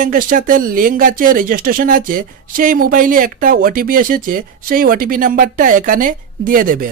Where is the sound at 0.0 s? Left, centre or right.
Right.